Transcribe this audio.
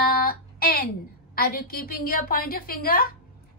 N. Are you keeping your pointer finger?